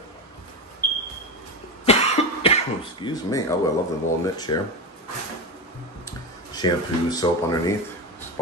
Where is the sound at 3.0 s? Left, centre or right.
Centre.